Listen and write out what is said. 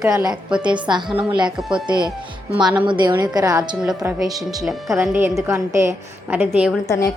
లేకపోతే, సహనము లేకపోతే మనము దేవుని యొక్క రాజ్యంలో ప్రవేశించలేం కదండి. ఎందుకంటే మరి దేవుని తన యొక్క